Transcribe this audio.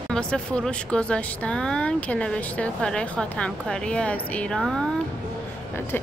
واسه فروش گذاشتن که نوشته کارهای خاتمکاری از ایران.